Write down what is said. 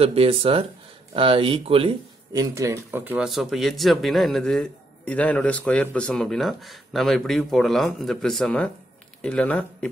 The base are equally inclined. ஓகேவா? So இப்போ edge அப்படின்னா என்னது? இதான் என்னுடைய ஸ்கொயர் ப்ரிசம் அப்படின்னா நம்ம இப்படி போடலாம் இந்த ப்ரிசமை, இல்லைன்னா.